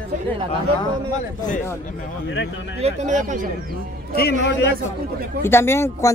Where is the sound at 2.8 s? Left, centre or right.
Right.